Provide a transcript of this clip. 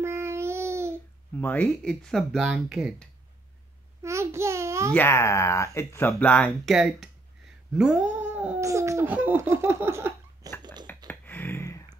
Mai, it's a blanket. Yeah, it's a blanket. No.